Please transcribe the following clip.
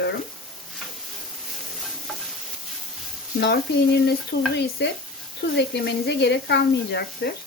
Lor peyniriniz tuzlu ise tuz eklemenize gerek kalmayacaktır.